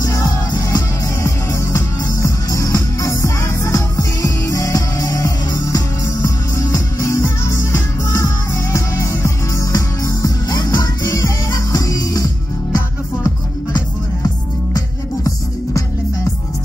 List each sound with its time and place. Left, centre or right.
0.0 s music: left
13.7 s music: left